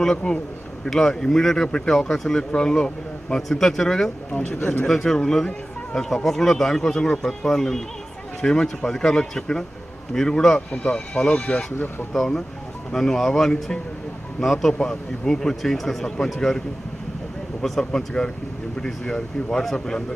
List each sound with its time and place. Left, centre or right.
0.0 s speech: centre
3.4 s speech: centre
4.3 s speech: left
4.8 s speech: centre
12.9 s speech: centre